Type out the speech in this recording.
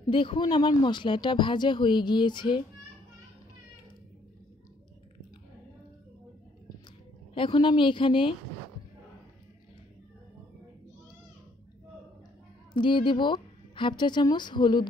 দেখুন আমার মশলাটা ভাজা হয়ে গিয়েছে। এখন আমি এখানে দিয়ে দিব হাফ চা চামচ হলুদ।